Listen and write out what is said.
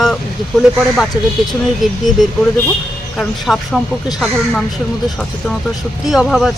হলে পরে বাচ্চাদের পেছনের গেট দিয়ে বের করে দেবো, কারণ সাপ সম্পর্কে সাধারণ মানুষের মধ্যে সচেতনতার সত্যিই অভাব আছে।